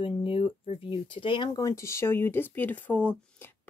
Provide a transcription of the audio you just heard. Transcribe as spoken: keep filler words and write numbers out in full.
A new review. Today I'm going to show you this beautiful